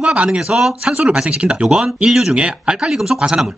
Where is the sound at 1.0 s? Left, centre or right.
Right; by 2.3 s centre.